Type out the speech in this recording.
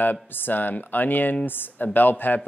Up some onions, a bell pepper.